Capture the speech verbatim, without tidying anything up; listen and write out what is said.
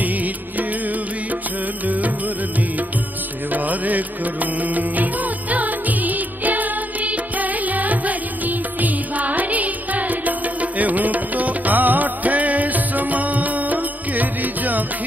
નિત્ય વિઠ્ઠલ વરની સેવા રે કરું. હું તો નિત્ય વિઠ્ઠલ વરની સેવા રે કરું. એ હું તો આઠે સમા કેરી ઝાંખી.